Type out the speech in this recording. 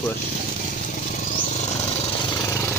Bos.